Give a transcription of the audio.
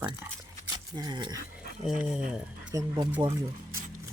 ก่อน เออ ยังบวมๆอยู่